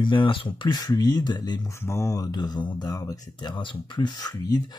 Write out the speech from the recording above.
Humains sont plus fluides, les mouvements de vent, d'arbres, etc. sont plus fluides.